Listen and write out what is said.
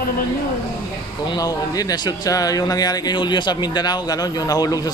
Kung hindi, na-shoot sa yung nangyari kay Julio sa Mindanao, gano'n, yung nahulog sa